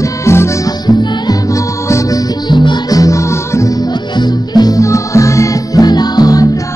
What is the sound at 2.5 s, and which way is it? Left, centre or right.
Music, left.